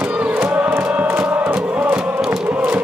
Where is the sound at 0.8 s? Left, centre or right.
Right.